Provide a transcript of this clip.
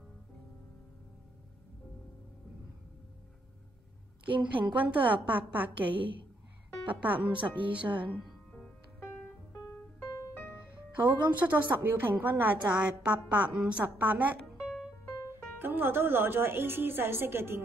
見平均都有800幾、850以上。好，咁出咗10秒平均啦，就係858 M。咁我都攞咗 AC 制式嘅電。